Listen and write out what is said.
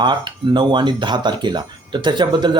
8, 9 आणि 10 तारखेला. तर त्याच्याबद्दल.